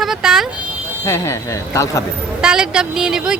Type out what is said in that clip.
খাবো তাল? হ্যাঁ হ্যাঁ হ্যাঁ, তাল খাবে। তালের ডাব নিয়ে নেবো।